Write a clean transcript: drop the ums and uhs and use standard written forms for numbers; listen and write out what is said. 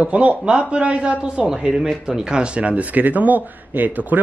このマープライザー塗装のヘルメットに関してなんですけれども、これ